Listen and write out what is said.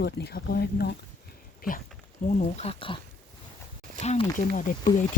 รถนี่ค่ะพ่อแม่พี่น้อง เพียหูหนูคักค่ะ ทางนี้จนว่าได้เปื่อย